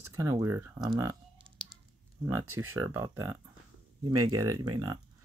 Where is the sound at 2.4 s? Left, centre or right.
Right.